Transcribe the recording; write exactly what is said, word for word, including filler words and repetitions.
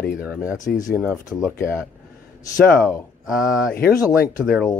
Either. I mean, that's easy enough to look at. So, uh, here's a link to their